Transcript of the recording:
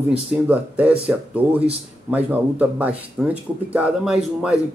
Vencendo a Tessia Torres, mas uma luta bastante complicada, mas o mais